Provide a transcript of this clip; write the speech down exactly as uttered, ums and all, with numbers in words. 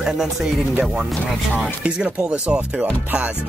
And then say he didn't get one. I'm gonna try. He's gonna pull this off too, I'm positive.